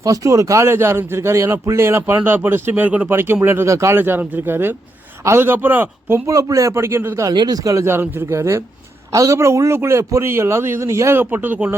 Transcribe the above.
First ஒரு college ஆரம்பிச்சிருக்காரு. ஏன்னா பிள்ளையெல்லாம் 12ஆவது படிச்சுட்டு மேற்கொண்டு படிக்க முடியலன்றதுக்காக காலேஜ் ஆரம்பிச்சிருக்காரு. அதுக்கப்புறம் பொம்பளை பிள்ளைய படிக்கின்றதுக்காக லேடிஸ் காலேஜ் ஆரம்பிச்சிருக்காரு. அதுக்கப்புறம் உள்ளுக்குள்ளே பொறியியல் அது இதுன்னு ஏகப்பட்டது கொண்டு.